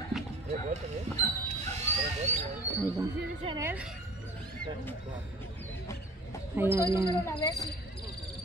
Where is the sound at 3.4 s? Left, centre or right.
Centre.